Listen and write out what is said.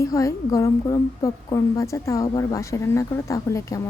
হয় গরম গরম পপকর্ন ভাজা, তাও আবার বাসায় রান্না করা, তাহলে কেমন?